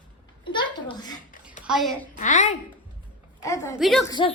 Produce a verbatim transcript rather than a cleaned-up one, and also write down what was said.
Dört tur oldu. Hayır. Hayır. Evet arkadaşlar. Video kısa.